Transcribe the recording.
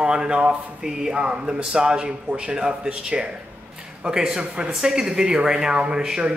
On and off the massaging portion of this chair. Okay, so for the sake of the video right now, I'm going to show you.